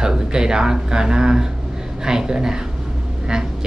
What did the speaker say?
Thử cây đó coi nó hay cỡ nào ha.